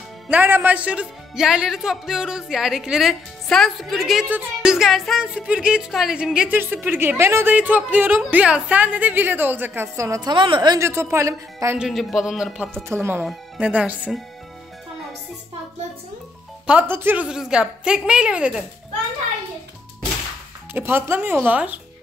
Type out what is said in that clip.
Nereden başlıyoruz? Yerleri topluyoruz. Yerdekileri. Sen süpürgeyi tut. Rüzgar sen süpürgeyi tut anneciğim. Getir süpürgeyi. Ben odayı topluyorum. Rüya sen de villada olacak az sonra, tamam mı? Önce toparlayalım. Bence önce balonları patlatalım ama. Ne dersin? Tamam, siz patlatın. Patlatıyoruz Rüzgar. Tekmeyle mi dedin? Ben hayır. E patlamıyorlar.